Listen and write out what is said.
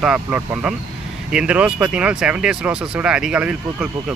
Upload பண்ணுறோம். இந்த rose பார்த்திங்கன்னா 7 டேஸ் ரோசஸோட அதிக அளவில் பூக்கள் பூக்க.